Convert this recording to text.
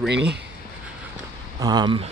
Rainy.